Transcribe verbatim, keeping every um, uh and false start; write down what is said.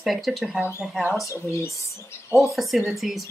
Expected to have a house with all facilities.